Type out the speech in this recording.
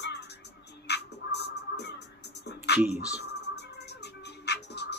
Jeez.